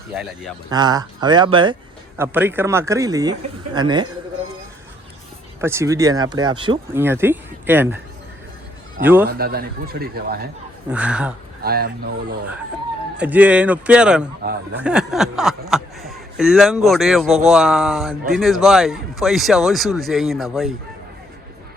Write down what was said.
હા, હવે આપણે આ પરિક્રમા કરી લઈએ અને પછી વિડીયાને આપણે આપશું અહીંયાથી એન્ડ. જુઓ. દાદાની પૂંછડી છે વાહે. આ એમનો ઓલો જે એનો પેરણ. હા. લંગોટ. એ ભગવાન, દિનેશભાઈ, પૈસા વસૂલ છે અહીંયાના ભાઈ.